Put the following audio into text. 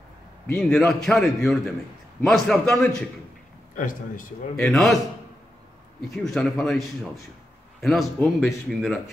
1000 lira kar ediyor demektir. Masraflarını çıkın. Kaç tane işçi var? En az 2-3 tane falan işçi çalışıyor. En az 15 bin lira.